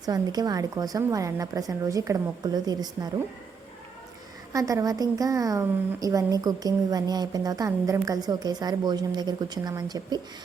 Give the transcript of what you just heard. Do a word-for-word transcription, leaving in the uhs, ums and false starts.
So అందుకే వాడి కోసం వాడి అన్నప్రసన్న రోజు ఇక్కడ మొక్కులు తీరుస్తున్నారు. ఆ తర్వాత ఇంకా ఇవన్నీ కుకింగ్ ఇవన్నీ అయిపోయిన తర్వాత అందరం కలిసి ఒకేసారి భోజనం దగ్గర కూర్చుందామని చెప్పి.